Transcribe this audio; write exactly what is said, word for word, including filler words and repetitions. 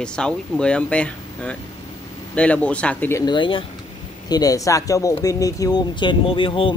sáu mười ampe. Đấy. Đây là bộ sạc từ điện lưới nhá. Thì để sạc cho bộ pin lithium trên mobile home.